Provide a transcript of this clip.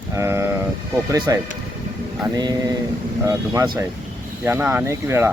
कोकरे साहेब आणि धुमाळ साहेब यांना अनेक वेळा.